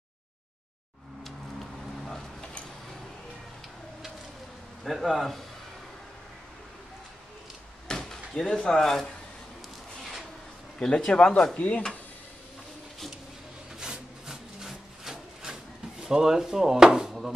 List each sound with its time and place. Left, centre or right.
4.8 s a man's voice: centre
7.9 s a sound: centre
8.7 s speech: centre
10.8 s speech: centre
13.7 s wood: centre
16.0 s speech: centre